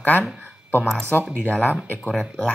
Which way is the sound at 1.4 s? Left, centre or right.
Left.